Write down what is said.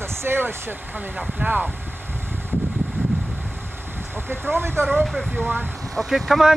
The sailor shit coming up now. Okay, throw me the rope if you want. Okay, come on.